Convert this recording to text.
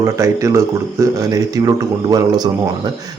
Title കൊടുത്ത് നെഗറ്റീവിലോട്ട് കൊണ്ടുപോകാനുള്ള ശ്രമമാണ്.